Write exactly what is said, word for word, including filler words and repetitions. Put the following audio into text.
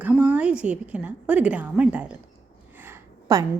സുഖമായി ജീവിക്കുന്ന ഒരു ഗ്രാമം ഉണ്ടായിരുന്നു. പണ്ട്.